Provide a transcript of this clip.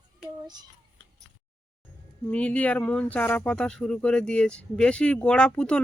মিলি আর মন চারা পাতা শুরু করে দিয়েছে। বেশি গোড়া পুঁতো।